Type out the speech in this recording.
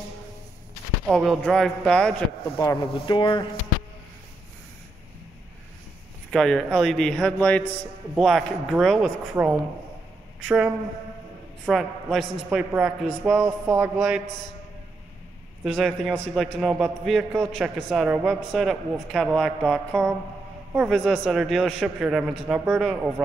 All-wheel drive badge at the bottom of the door. You've got your LED headlights, black grille with chrome trim, front license plate bracket as well, fog lights. If there's anything else you'd like to know about the vehicle, check us out at our website at wolfcadillac.com or visit us at our dealership here in Edmonton, Alberta, over